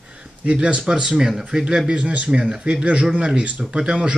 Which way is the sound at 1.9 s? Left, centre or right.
Right.